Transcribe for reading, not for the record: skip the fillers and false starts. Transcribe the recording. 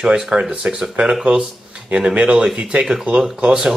Choice card, the Six of Pentacles. In the middle, if you take a closer